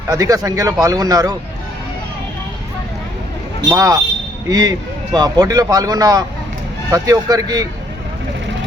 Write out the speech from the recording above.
అధిక సంఖ్యలో పాల్గొన్నారు. మా ఈ పోటీలో పాల్గొన్న ప్రతి ఒక్కరికి.